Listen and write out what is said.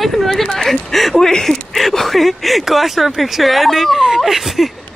I can recognize. Wait, wait. Go ask for a picture, Andy. Andy.